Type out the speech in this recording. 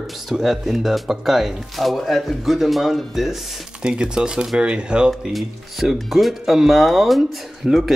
To add in the pakain. I will add a good amount of this. I think it's also very healthy. So good amount. Look